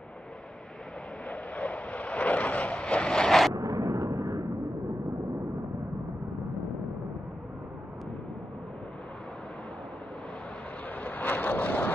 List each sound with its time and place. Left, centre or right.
1.3 s vehicle: centre
3.5 s a sound: right
11.0 s vehicle: left